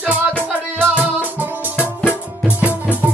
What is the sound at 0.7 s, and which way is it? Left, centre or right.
Music, centre.